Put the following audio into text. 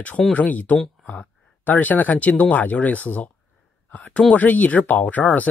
冲绳以东啊。但是现在看近东海就这四艘啊，中国是一直保持24。